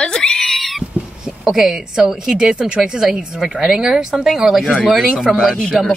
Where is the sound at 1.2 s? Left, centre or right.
Centre.